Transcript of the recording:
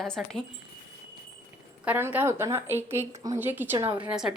त्यासाठी. कारण काय होतं ना, एक एक म्हणजे किचन आवरण्यासाठी.